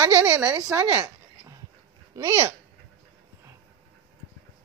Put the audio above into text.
这里来啥呢？你。